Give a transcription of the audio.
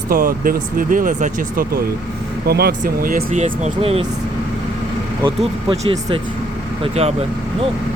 Слідили за чистотою. По максимуму, якщо є можливість, отут почистить хоча б. Ну,